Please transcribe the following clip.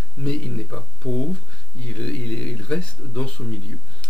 Mais il n'est pas pauvre, il reste dans son milieu.